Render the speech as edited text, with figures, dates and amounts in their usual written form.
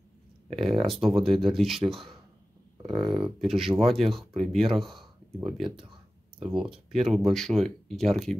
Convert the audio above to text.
Основанные на личных переживаниях, примерах и моментах. Вот. Первый большой яркий.